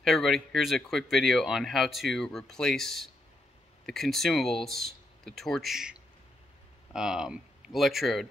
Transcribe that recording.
Hey everybody, here's a quick video on how to replace the consumables, the torch electrode.